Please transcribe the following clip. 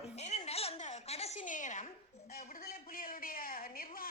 ஏனென்றால் அந்த கடைசி நேரம் விடுதலை புலிகளுடைய நிர்வாக.